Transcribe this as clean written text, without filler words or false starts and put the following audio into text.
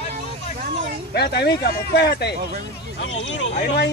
Pégate, Mica, pues pégate. Vamos, duro, Ahí no hay.